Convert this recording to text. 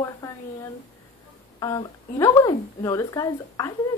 Boyfriend. You know what I noticed, guys? I didn't